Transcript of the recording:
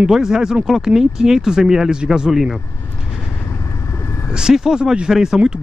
R$ 2 eu não coloco nem 500 ml de gasolina. Se fosse uma diferença muito